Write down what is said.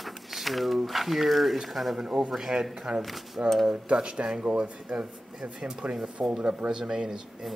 So here is kind of an overhead kind of Dutch dangle of him putting the folded up resume in his